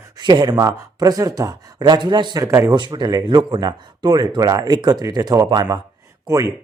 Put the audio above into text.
શહેરમાં પ્રસરતા રાજુલા સરકારી હોસ્પિટલે લોકોના ટોળે ટોળા એકત્રિત થવા પામ્યા. કોઈ.